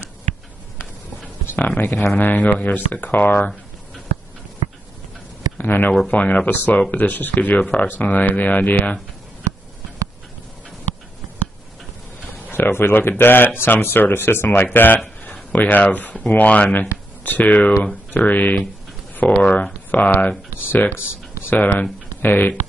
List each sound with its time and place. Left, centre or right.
1.8 s speech: left
5.6 s speech: left
6.0 s speech: left
12.5 s speech: left
14.5 s speech: left
15.2 s speech: left
19.1 s a sound: left
20.7 s speech: left